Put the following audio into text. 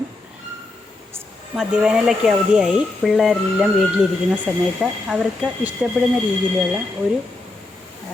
മധ്യവേനലൊക്കെ അവധിയായി പിള്ളേരെല്ലാം വീട്ടിലിരിക്കുന്ന സമയത്ത് അവർക്ക് ഇഷ്ടപ്പെടുന്ന രീതിയിലുള്ള ഒരു.